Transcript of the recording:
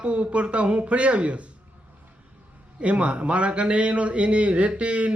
ઉપર તો હું ફરી આવ્યો. એમાં મારા કને એની રેતી.